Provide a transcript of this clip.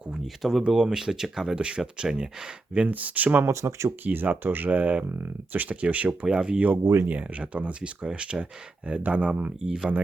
nich. To by było, myślę, ciekawe doświadczenie. Więc trzymam mocno kciuki za to, że coś takiego się pojawi i ogólnie, że to nazwisko jeszcze da nam i Van.